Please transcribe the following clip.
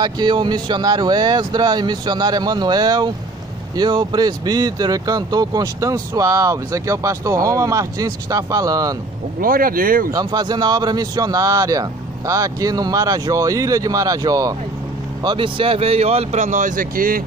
Aqui o missionário Esdra e missionário Emanuel e o presbítero e cantor Constâncio Alves. Aqui é o pastor Roma Martins que está falando. Glória a Deus. Estamos fazendo a obra missionária, tá aqui no Marajó, Ilha de Marajó. Observe aí, olhe para nós aqui.